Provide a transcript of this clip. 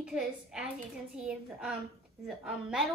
Because as you can see, it's the metal.